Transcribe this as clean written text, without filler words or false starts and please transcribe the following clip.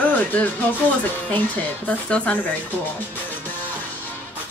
Oh, the vocal was like fainted, but that still sounded very cool.